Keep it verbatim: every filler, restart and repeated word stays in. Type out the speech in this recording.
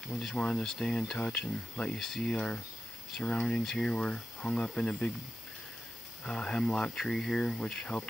We just wanted to stay in touch and let you see our surroundings here. We're hung up in a big uh, hemlock tree here, which helped.